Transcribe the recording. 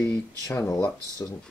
Channel. That doesn't